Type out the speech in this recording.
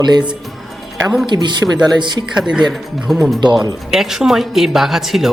College, এমনকি বিশ্ববিদ্যালয়ের শিক্ষার্থীদের ভ্রমণ দল। একসময় এই বাঘা ছিল।